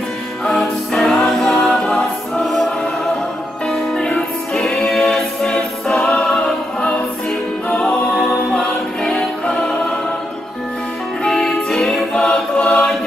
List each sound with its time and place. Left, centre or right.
0.5 s choir: centre
2.4 s choir: centre
3.6 s music: centre
7.7 s music: centre
11.2 s music: centre
12.5 s choir: centre